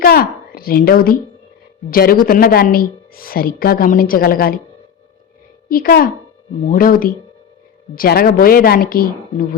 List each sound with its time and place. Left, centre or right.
0.0 s a sound: left
1.9 s a woman's voice: left
5.6 s a woman's voice: left